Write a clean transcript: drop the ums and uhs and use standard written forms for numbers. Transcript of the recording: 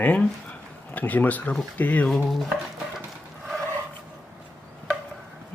등심을 썰어볼게요.